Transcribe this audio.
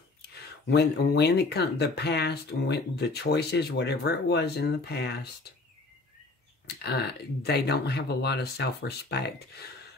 When it comes the past, when the choices, whatever it was in the past, they don't have a lot of self-respect.